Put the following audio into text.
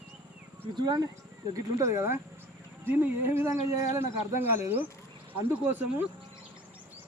ఇది చూడండి, ఇట్లుంటుంది కదా. దీన్ని ఏ విధంగా చేయాలో నాకు అర్థం కాలేదు. అందుకోసము.